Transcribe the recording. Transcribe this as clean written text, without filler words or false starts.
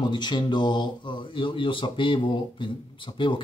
Dicendo, io sapevo che